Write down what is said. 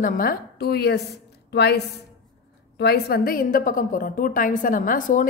நம்ம 2 years twice வந்து இந்த பக்கம் போகிறோம். 2 டைம்ஸை நம்ம சோனு.